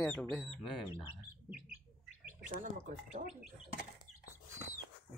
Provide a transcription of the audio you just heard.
Lebih. Nih, benar. Sana mau Kristo.